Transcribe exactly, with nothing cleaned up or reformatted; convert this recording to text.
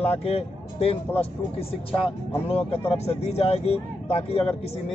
ला के ten plus two की शिक्षा हम लोगों की तरफ से दी जाएगी, ताकि अगर किसी।